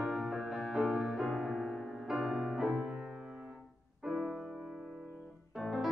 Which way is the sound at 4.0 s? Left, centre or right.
Centre.